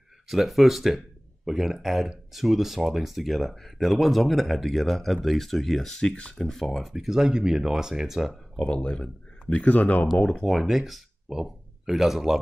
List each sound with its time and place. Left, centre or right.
0.3 s speech: centre
8.5 s speech: centre
10.4 s speech: centre